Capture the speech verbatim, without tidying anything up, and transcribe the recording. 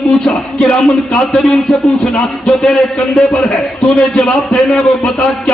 पूछा, किरामन कातिबीन से पूछना जो तेरे कंधे पर है, तूने जवाब देना है, वो बता क्या।